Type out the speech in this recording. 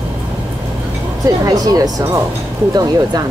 所以拍戏的时候互动也有这样。